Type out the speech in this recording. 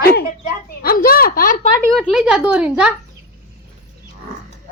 આમ જા, તાર પાડી હોય તો લઈ જા દોરીને જા.